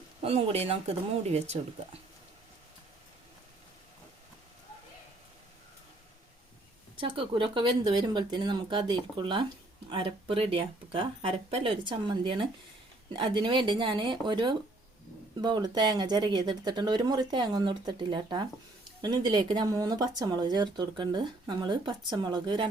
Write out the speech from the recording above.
ഒന്നും കൂടി നമുക്കിത് മൂടി വെച്ച് കൊടുക്കാം. ചക്കക്കുരൊക്കെ വെന്ത് വരുമ്പോഴത്തേന് നമുക്ക് അതിലേക്കുള്ള അരപ്പ് റെഡിയാക്കുക. അരപ്പല്ല, ഒരു ചമ്മന്തിയാണ്. അതിന് വേണ്ടി ഞാൻ ഒരു ബൗൾ തേങ്ങ ചിരകിയത് എടുത്തിട്ടുണ്ട്. ഒരു മുറി തേങ്ങ ഒന്നും എടുത്തിട്ടില്ല കേട്ടോ. പിന്നെ ഇതിലേക്ക് ഞാൻ 3 പച്ചമുളക് ചേർത്ത് കൊടുക്കുന്നുണ്ട്. നമ്മൾ പച്ചമുളക്.